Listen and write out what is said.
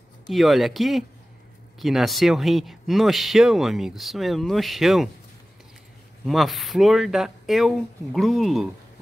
E olha aqui, que nasceu no chão, amigos, isso mesmo, no chão. Uma flor da El Grullo.